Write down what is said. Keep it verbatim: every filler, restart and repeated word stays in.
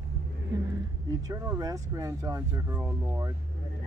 Amen. Eternal rest grant unto her, O Lord.